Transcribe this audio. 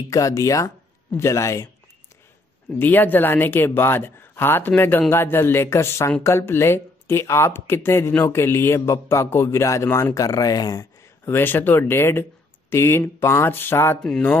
का दिया जलाए। दिया जलाने के बाद हाथ में गंगा जल लेकर संकल्प ले कि आप कितने दिनों के लिए बप्पा को विराजमान कर रहे हैं। वैसे तो 1.5, 3, 5, 7, 9।